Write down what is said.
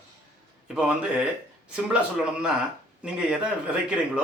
இப்போ வந்து சிம்பிளாக சொல்லணும்னா, நீங்கள் எதை விதைக்கிறீங்களோ.